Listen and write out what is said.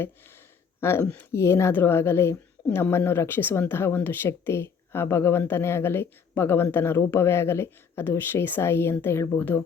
ಏನಾದರೂ ಆಗಲಿ, ನಮ್ಮನ್ನು ರಕ್ಷಿಸುವಂತಹ ಒಂದು ಶಕ್ತಿ ಆ ಭಗವಂತನೇ ಆಗಲಿ, ಭಗವಂತನ ರೂಪವೇ ಆಗಲಿ, ಅದು ಶ್ರೀ ಸಾಯಿ ಅಂತ ಹೇಳ್ಬೋದು.